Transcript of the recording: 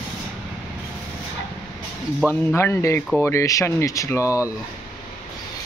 Bandhan decoration Nichlaul.